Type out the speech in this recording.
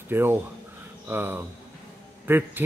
Still 15.